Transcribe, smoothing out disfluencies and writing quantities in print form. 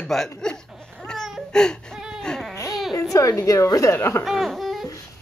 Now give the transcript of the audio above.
But it's hard to get over that arm.